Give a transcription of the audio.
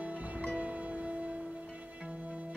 (no speech)